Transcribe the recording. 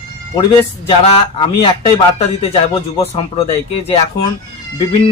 পরিবেশ যারা, আমি একটাই বার্তা দিতে চাইবো যুব সম্প্রদায়কে যে এখন বিভিন্ন।